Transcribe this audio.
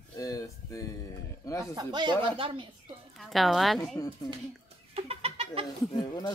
Una suscriptora. Voy a guardar mi Cabal. Una